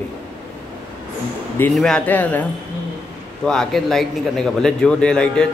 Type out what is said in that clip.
दिन में आते हैं ना तो आके लाइट नहीं करने का, भले जो डे लाइट है।